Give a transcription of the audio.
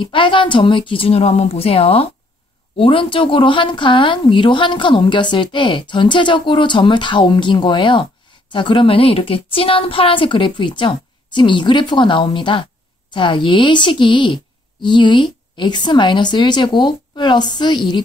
이 빨간 점을 기준으로 한번 보세요. 오른쪽으로 한 칸, 위로 한 칸 옮겼을 때 전체적으로 점을 다 옮긴 거예요. 자, 그러면은 이렇게 진한 파란색 그래프 있죠? 지금 이 그래프가 나옵니다. 자, 얘의 식이 2의 x-1제곱 플러스 1이.